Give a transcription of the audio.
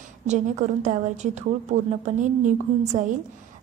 जेणेकरून त्यावरची धूळ पूर्णपणे निघून जाईल.